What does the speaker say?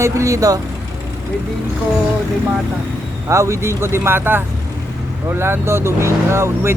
Apelyido? Wedinco de Mata. Ah, Widinco de Mata. Rolando Domingo,